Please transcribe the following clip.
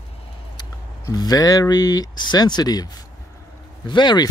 Very sensitive. Very